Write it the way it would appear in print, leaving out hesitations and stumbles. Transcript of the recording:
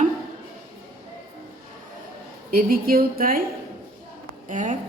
এদিকেও তাই 1।